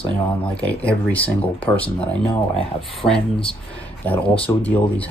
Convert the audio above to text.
You know, like every single person that I know. I have friends that also deal these.